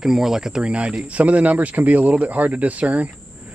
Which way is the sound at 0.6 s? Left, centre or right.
Right.